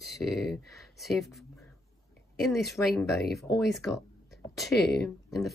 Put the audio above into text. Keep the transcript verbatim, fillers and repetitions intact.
Two. So you've, in this rainbow, you've always got two in the